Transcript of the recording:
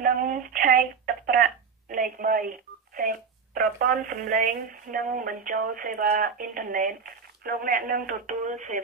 និងឆែកទឹកប្រាក់លេខ3សេប្រព័ន្ធសំឡេងនិងបញ្ចូលសេវាអ៊ីនធឺណិតលោកអ្នកនឹងទទួលសេ។